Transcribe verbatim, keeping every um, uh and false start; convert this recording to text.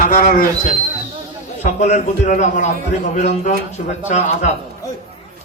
দাদারা রয়েছেন, সকলের প্রতি রইল আমার আন্তরিক অভিনন্দন, শুভেচ্ছা, আদাব।